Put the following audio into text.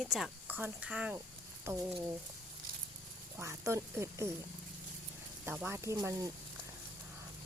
จะค่อนข้างโต กว่าต้นอื่นๆ แต่ว่าที่มัน